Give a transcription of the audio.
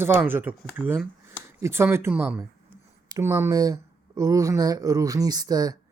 Że to kupiłem. I co my tu mamy? Tu mamy różne, różniste.